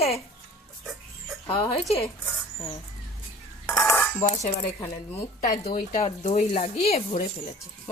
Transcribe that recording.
খাওয়া হয়েছে? হ্যাঁ, বস এবার এখানে। মুখটায় দই লাগিয়ে ভরে ফেলেছে।